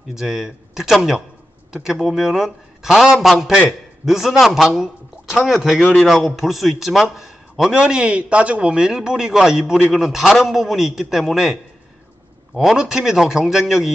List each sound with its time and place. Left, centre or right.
0.1 s a man's voice: centre
12.5 s a man's voice: centre